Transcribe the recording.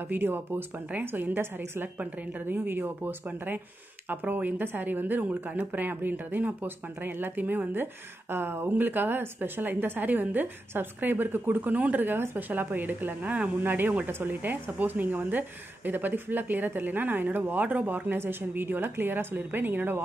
வீடியோவாக போஸ்ட் பண்ணுறேன். ஸோ எந்த சாரீ செலக்ட் பண்ணுறேன்றதையும் வீடியோவை போஸ்ட் பண்ணுறேன். அப்புறம் எந்த சாரீ வந்து உங்களுக்கு அனுப்புகிறேன் அப்படின்றதையும் நான் போஸ்ட் பண்ணுறேன். எல்லாத்தையுமே வந்து உங்களுக்காக ஸ்பெஷலாக இந்த சாரீ வந்து சப்ஸ்கிரைபருக்கு கொடுக்கணுன்றதுக்காக ஸ்பெஷலாக போய் எடுக்கலைங்க. நான் முன்னாடியே உங்கள்கிட்ட சொல்லிட்டேன். சப்போஸ் நீங்கள் வந்து இதை பற்றி ஃபுல்லாக கிளியராக தெரியலனா நான் என்னோடய வார்ட்ரோப் ஆர்கனைசேஷன் வீடியோவில் கிளியராக சொல்லியிருப்பேன். நீங்கள் என்னோடய